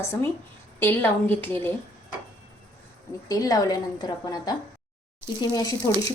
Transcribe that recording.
असं मी तेल लावून घेतलेले आहे आणि तेल लावल्यानंतर आपण आता इथे मी अशी थोडीशी.